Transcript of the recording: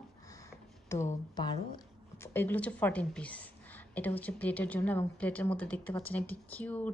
তো 12, এগুলো হচ্ছে 14 পিস। এটা হচ্ছে প্লেটের জন্য, এবং প্লেটের মধ্যে দেখতে পাচ্ছেন একটি কিউট।